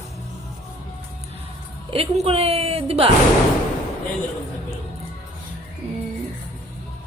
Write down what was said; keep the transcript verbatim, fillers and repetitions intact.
এরকম করে দিবা। এই যেরকম থাকবে এরকম। উম,